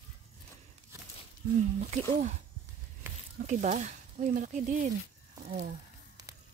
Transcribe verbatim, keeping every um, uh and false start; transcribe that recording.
Hmm, laki oh. Laki ba? Uy, malaki din. Oh.